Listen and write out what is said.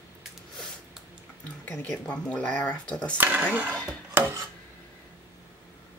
I'm going to get one more layer after this, I think.